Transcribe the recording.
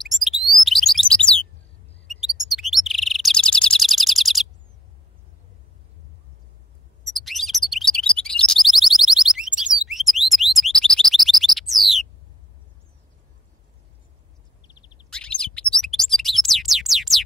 (no speech)